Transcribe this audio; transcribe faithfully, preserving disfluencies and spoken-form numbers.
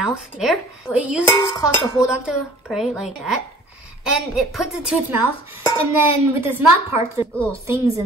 Mouth there. So it uses its claws to hold onto prey like that. And it puts it to its mouth. And then with its mouth parts, there's little things in.